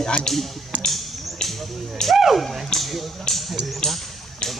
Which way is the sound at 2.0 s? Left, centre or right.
Left.